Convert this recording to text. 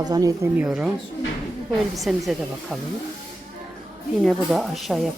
Zannedemiyorum. Bu elbisemize de bakalım. Yine bu da aşağıya.